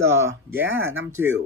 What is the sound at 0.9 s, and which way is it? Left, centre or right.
Speech, right.